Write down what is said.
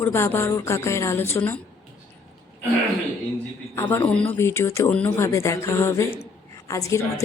ওর বাবা আর ওর কাকায়ের আলোচনা। আবার অন্য ভিডিওতে অন্যভাবে দেখা হবে। আজকের মতো।